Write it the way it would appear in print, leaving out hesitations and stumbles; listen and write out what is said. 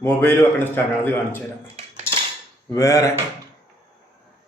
Mobile വെക്കണ സ്റ്റാൻഡാണ്, അത് കാണിച്ചു തരാം. വേറെ.